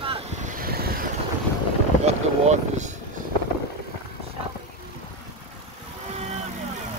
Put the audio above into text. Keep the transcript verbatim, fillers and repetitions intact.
Got the wipers.